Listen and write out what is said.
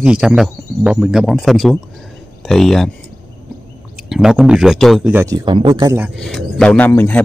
Gì chăm đâu, mình có bón phân xuống thì nó cũng bị rửa trôi. Bây giờ chỉ có mỗi cách là đầu năm mình hay.